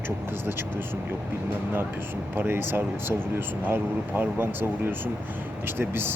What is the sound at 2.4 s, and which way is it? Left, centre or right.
Speech, right.